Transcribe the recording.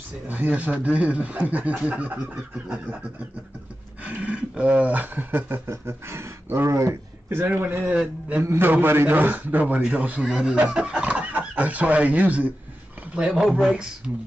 Yes, I did. All right. Is there anyone in there that nobody knows? Nobody knows who that is. That's why I use it. Blammo breaks.